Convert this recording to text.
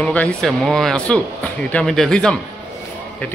তেওঁলোক আহিছে, মই আছোঁ। এতিয়া আমি দেলহি যাম।